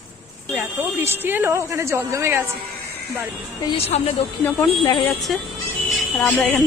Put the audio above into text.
তো এত বৃষ্টি এলো, ওখানে জল জমে গেছে বাড়ি। এই যে সামনে দক্ষিণাপন দেখা যাচ্ছে, আর আমরা এখান।